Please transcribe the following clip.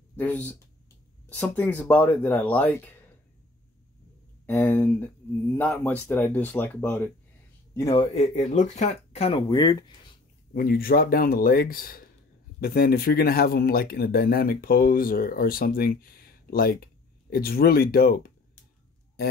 There's some things about it that I like and not much that I dislike about it. You know, it looks kind of weird when you drop down the legs, but then if you're gonna have them like in a dynamic pose or something, like, it's really dope.